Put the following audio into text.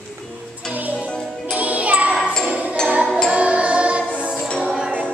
Take me out to the bookstore.